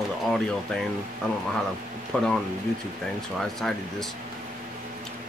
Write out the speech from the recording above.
The audio thing. I don't know how to put on the YouTube thing, so I decided to just